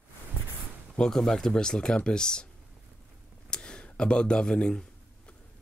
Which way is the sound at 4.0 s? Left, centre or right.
Left.